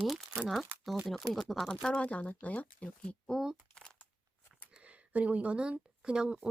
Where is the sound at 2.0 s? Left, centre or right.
Left.